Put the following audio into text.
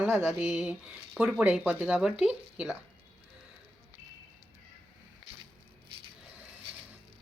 అది పొడి పొడి అయిపోద్ది కాబట్టి ఇలా.